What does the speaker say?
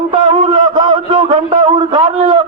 గంటా ఊర్లో కావచ్చు, గంటా ఊరు కాలనీలో.